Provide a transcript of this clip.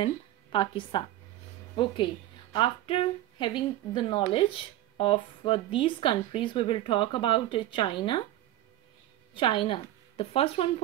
Pakistan. Okay, after having the knowledge of these countries, we will talk about China. China, the first one.